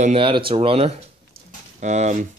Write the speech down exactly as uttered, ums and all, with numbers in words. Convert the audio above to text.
Than that, it's a runner. Um,